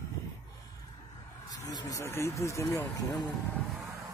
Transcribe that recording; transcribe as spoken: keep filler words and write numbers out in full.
Excuse me, sir. Can you please get me on camera?